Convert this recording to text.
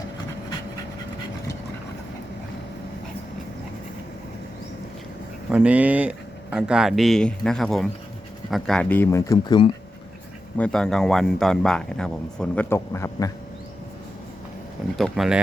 วันนี้อากาศดีนะครับผม อากาศดีเหมือนครึ้มๆ เมื่อตอนกลางวันตอนบ่ายนะครับผมฝนก็ตกนะครับนะ ฝนตกมาแล้ว